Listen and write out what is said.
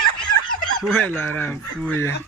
Fue la gran puya.